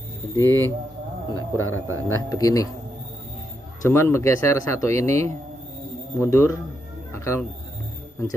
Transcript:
Jadi kurang rata. Nah, begini. Cuman bergeser satu ini mundur akan menjadi.